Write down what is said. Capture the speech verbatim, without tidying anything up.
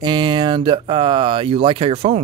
and uh, you like how your phone